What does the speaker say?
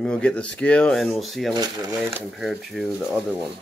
We'll get the scale and we'll see how much it weighs compared to the other one.